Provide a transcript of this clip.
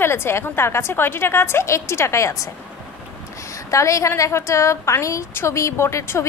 ফেলেছে। এখন তার কাছে কয়টি টাকা আছে? একটি টাকাই আছে। তাহলে এখানে দেখো একটা পানির ছবি, বোটের ছবি।